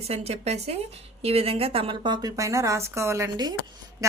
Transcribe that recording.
అని చెప్పేసి ఈ విధంగా తమలపాకుల పైన రాసుకోవాలండి.